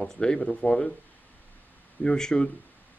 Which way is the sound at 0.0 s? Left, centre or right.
Centre.